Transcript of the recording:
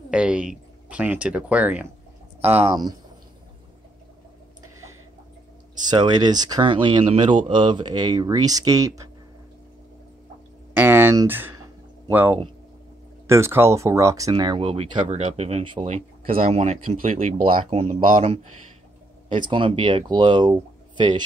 a planted aquarium. So it is currently in the middle of a rescape, and well, those colorful rocks in there will be covered up eventually because I want it completely black on the bottom. It's going to be a glow fish.